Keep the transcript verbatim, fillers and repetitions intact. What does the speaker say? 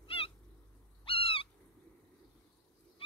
(no speech)